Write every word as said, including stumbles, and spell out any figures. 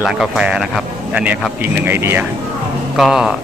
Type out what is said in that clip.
ร้านกาแฟนะครับ อันนี้ครับอีกหนึ่งไอเดีย ก็